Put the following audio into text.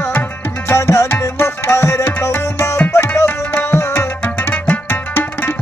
جانان مې مخ ښکاره کومه پټومه.